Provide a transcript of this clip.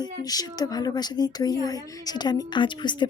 নিঃস্বার্থ ভালোবাসা দিয়ে তৈরি হয়, সেটা আমি আজ বুঝতে।